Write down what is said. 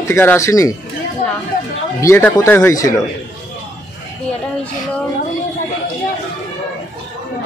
থেকে আর আসেনি? না। বিয়েটা কোথায় হয়েছিল? বিয়েটা হয়েছিল।